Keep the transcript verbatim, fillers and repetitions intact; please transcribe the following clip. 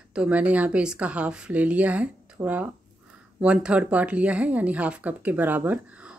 तो मैंने यहाँ पे इसका हाफ़ ले लिया है, थोड़ा one third part लिया है, यानी हाफ़ कप के बराबर।